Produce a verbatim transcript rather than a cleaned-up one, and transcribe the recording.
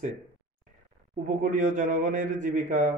উপকূলীয় জনগণের জীবিকা।